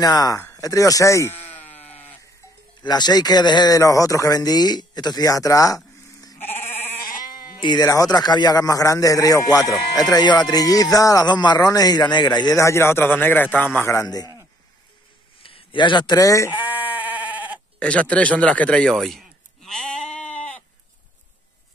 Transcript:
He traído 6. Las 6 que dejé de los otros que vendí estos días atrás. Y de las otras que había más grandes he traído 4. He traído la trilliza, las dos marrones y la negra. Y de allí las otras dos negras estaban más grandes. Y a esas tres son de las que he traído hoy.